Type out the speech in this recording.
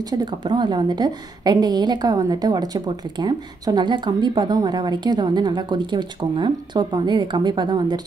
கொதிச்சதுக்கப்புறம் அதில் வந்துட்டு 2 ஏலக்காய் வந்துட்டு உடச்சி போட்டிருக்கேன். ஸோ நல்லா கம்பி பதம் வர வரைக்கும் இதை வந்து நல்லா கொதிக்க வச்சுக்கோங்க. ஸோ இப்போ வந்து இது கம்பி பதம் வந்துருச்சு.